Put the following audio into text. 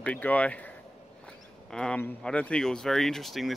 Biggai. I don't think it was very interesting this